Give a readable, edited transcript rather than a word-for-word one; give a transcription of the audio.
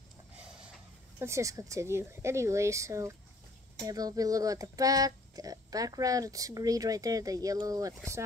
Let's just continue. Anyway, so the MLB logo at the back, the background, it's green right there, the yellow at the side.